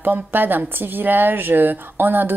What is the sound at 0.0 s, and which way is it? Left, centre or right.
A woman's voice, right.